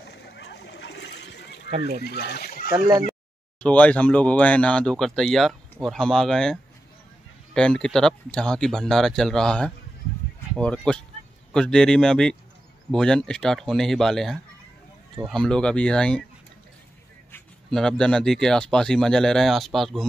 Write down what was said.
कर लेंगे। कर लेंगे। सो गाइस हम लोग हो गए हैं नहा धोकर तैयार और हम आ गए हैं टेंट की तरफ जहाँ की भंडारा चल रहा है और कुछ देरी में अभी भोजन स्टार्ट होने ही वाले हैं। तो हम लोग अभी यहीं नर्मदा नदी के आसपास ही मज़ा ले रहे हैं, आसपास घूम।